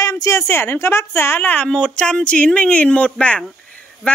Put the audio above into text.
Em chia sẻ đến các bác giá là 190.000 một bảng. Và